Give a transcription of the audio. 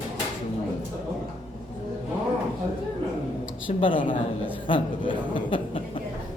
주문. 신발 하나 사놨거든.